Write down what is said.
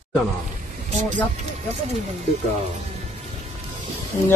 잖아. 약해 보인다. 그러니까.